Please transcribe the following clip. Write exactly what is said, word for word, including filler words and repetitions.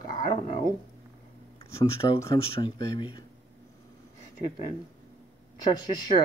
I don't know. From struggle comes strength, baby. Stupid. Trust your struggle.